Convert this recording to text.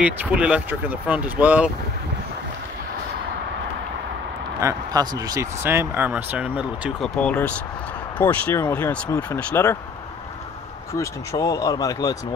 It's fully electric in the front as well. Passenger seat's the same, armrest there in the middle with two cup holders. Porsche steering wheel here in smooth finished leather. Cruise control, automatic lights and